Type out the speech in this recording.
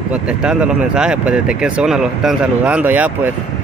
Contestando los mensajes, pues desde qué zona los están saludando ya, pues.